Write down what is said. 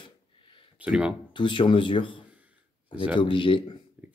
Absolument. Tout sur mesure. On était obligé.